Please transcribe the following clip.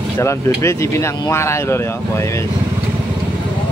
Jalan BB Cipinang Muara ya, Lur ya. Pokoke wis.